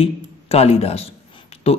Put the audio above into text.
कालिदास। तो